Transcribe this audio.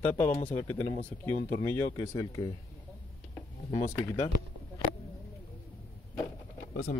Tapa, vamos a ver que tenemos aquí un tornillo que es el que tenemos que quitar. Pásame.